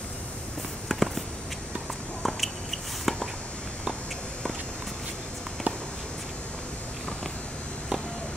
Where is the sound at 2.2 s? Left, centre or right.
Centre.